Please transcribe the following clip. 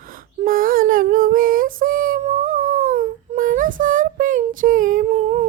మాలలు వేసేము మనసర్పించేము.